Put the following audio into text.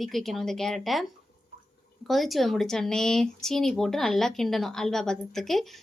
கொதிக்க வைக்கணும். இந்த கேரட்டை கொதிச்சு முடிச்சோடனே சீனி போட்டு நல்லா கிண்டணும் அல்வா பதத்துக்கு.